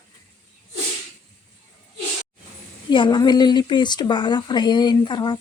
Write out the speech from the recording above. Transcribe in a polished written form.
ఈ అల్లం వెల్లుల్లి పేస్ట్ బాగా ఫ్రై అయిన తర్వాత.